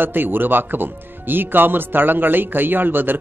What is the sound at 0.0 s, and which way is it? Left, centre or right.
Speech, right.